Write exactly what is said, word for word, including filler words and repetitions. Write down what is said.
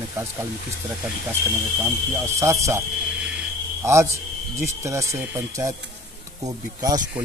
कार्यकाल में किस तरह का विकास करने का काम किया और साथ साथ आज जिस तरह से पंचायत को विकास को।